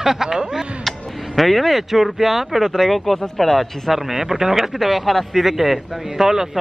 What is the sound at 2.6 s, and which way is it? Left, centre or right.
Speech, centre.